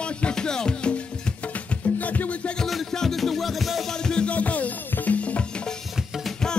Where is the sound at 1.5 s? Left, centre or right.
Left.